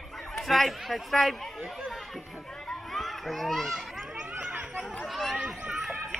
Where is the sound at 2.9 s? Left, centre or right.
Centre.